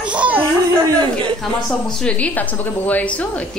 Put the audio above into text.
আমাৰ চব বস্তু ৰেডি, তাত চবকে বহুৱাই আহিছো। এতিয়া।